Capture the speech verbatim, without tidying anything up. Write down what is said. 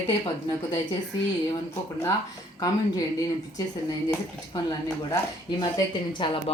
అయిపోద్ది నాకు. దయచేసి ఏమనుకోకుండా కామెంట్ చేయండి. నేను పిచ్చేసాను, నేను చేసే పిచ్చి పనులన్నీ కూడా. ఈ మధ్య అయితే నేను చాలా బాగా.